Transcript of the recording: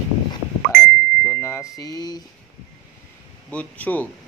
At ito na si Butchog.